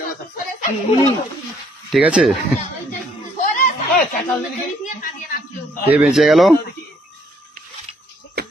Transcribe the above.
ঠিক আছে, এ বেঁচে গেল।